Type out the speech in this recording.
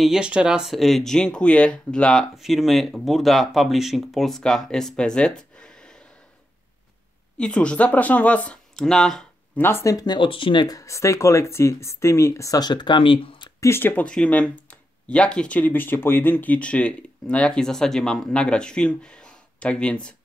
Jeszcze raz dziękuję dla firmy Burda Publishing Polska SPZ. I cóż, zapraszam Was na następny odcinek z tej kolekcji, z tymi saszetkami. Piszcie pod filmem, jakie chcielibyście pojedynki, czy na jakiej zasadzie mam nagrać film. Tak więc.